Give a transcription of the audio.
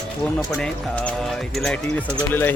पूर्णपणे इथे लाईटिंग सजवलेलं आहे.